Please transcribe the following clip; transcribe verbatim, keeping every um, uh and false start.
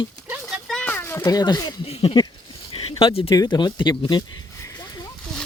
เครื่องกระต้า ตัวนี้ตัวนี้ เขาจะถือตัวมันติ่มนี่ จักแล้ว